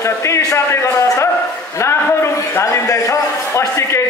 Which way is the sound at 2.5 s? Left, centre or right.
Left.